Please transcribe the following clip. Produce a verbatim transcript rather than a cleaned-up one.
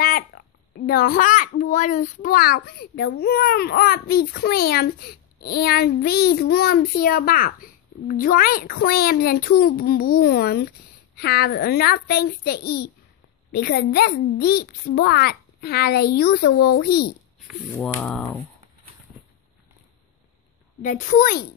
Let the hot water spout, the warm up these clams and these worms here about. Giant clams and tube worms have enough things to eat because this deep spot has a usable heat. Wow. The tree.